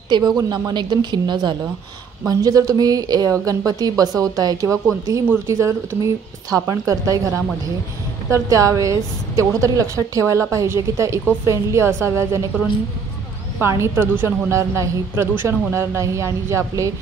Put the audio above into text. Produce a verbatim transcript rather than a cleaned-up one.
ते बघून ना मन एकदम खिन्न झालं. म्हणजे जर तुम्ही गणपती बसवताय किंवा कोणतीही मूर्ती जर तुम्ही स्थापन करताय घरामध्ये, तर त्यावेळेस तेवढं तरी लक्षात ठेवायला पाहिजे की त्या इको फ्रेंडली असाव्या, जेणेकरून पाणी प्रदूषण होणार नाही, प्रदूषण होणार नाही आणि जे आपले.